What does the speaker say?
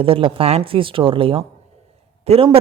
எதிரில் ஃபேன்சி ஸ்டோர்லேயும் திரும்ப.